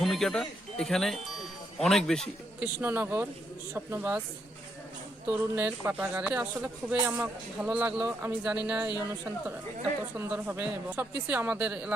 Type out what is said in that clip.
ভূমিকাটা এখানে অনেক বেশি। কৃষ্ণনগর স্বপ্নবাস তরুণের পাঠাগারে আসলে খুবই আমার ভালো লাগলো। আমি জানি না এই অনুষ্ঠান এত সুন্দর হবে এবং সবকিছুই আমাদের।